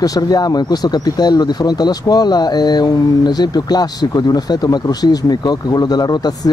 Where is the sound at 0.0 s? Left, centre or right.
Left.